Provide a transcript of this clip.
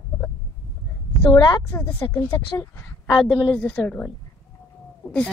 Thorax is the second section, abdomen is the third one. This.